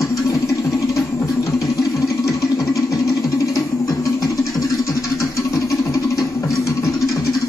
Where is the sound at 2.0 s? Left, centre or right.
Left.